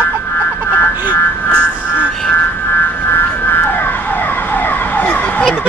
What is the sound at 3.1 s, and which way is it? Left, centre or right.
Ambulance, left.